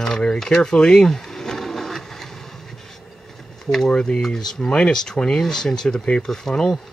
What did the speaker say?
Now very carefully pour these minus 20s into the paper funnel.